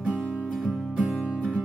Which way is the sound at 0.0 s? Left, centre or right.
Right.